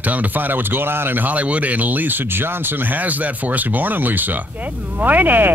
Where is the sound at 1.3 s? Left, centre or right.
Right.